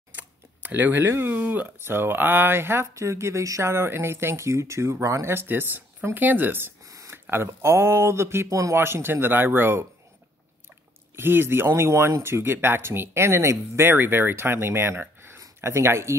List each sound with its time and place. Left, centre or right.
0.1 s camera: right
1.4 s speech: right
8.7 s speech: right
11.1 s speech: right